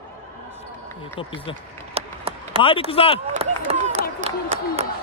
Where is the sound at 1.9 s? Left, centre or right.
Centre.